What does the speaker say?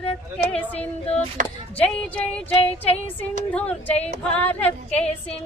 के सिंदूर, జై జై జై జై సింధూర్, జై భారత్ కే.